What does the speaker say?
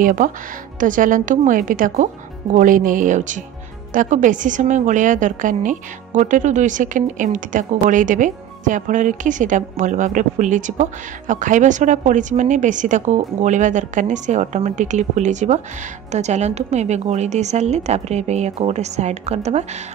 ହେବ। ତ ଚାଲନ୍ତୁ, ମୁଁ ଏବେ ତାକୁ ଗୋଳେଇ ନେଇଯାଉଛି। ତାକୁ ବେଶୀ ସମୟ ଗୋଳେଇବା ଦରକାର ନାହିଁ, 1ରୁ 2 ସେକେଣ୍ଡ ଏମିତି ତାକୁ ଗୋଳେଇ ଦେବେ, ଯାହାଫଳରେ କି ସେଇଟା ଭଲ ଭାବରେ ଫୁଲିଯିବ। ଆଉ ଖାଇବା ସୋଡ଼ା ପଡ଼ିଛି ମାନେ ବେଶୀ ତାକୁ ଗୋଳେଇବା ଦରକାର ନାହିଁ, ସେ ଅଟୋମେଟିକଲି ଫୁଲିଯିବ। ତ ଚାଲନ୍ତୁ, ମୁଁ ଏବେ ଗୋଳେଇ ଦେଇ ସାରିଲି। ତାପରେ ଏବେ ୟାକୁ ଗୋଟେ ସାଇଡ଼୍ କରିଦେବା।